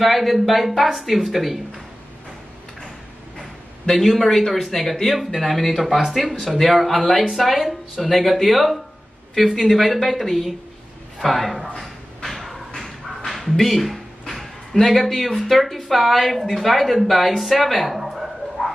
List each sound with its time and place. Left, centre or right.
0.0 s speech: centre
3.9 s a man's voice: centre
12.2 s a sound: centre
13.3 s speech: centre